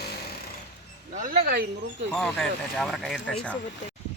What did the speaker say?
நல்ல காய் முருங்கை. கோவக்காய் எடுத்தாச்சா? அவரைக்காய் எடுத்தாச்சா?